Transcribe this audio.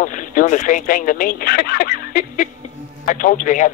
Doing the same thing to me. I told you they had.